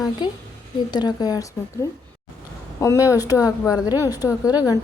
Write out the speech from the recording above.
ಹಾಕಿ ಈ ಥರ ಕೈ ಆಡಿಸ್ಬೇಕು ರೀ. ಒಮ್ಮೆ ಅಷ್ಟು ಹಾಕಬಾರ್ದು ರೀ, ಅಷ್ಟು ಹಾಕಿದ್ರೆ ಗಂಟು.